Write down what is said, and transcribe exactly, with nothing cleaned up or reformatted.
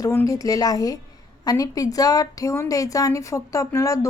पसरवून घेतलेला आहे आणि पिझ्झा ठेवून द्यायचा आणि फक्त आपल्याला.